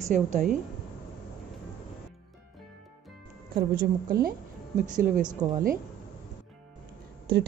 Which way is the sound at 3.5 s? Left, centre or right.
Right.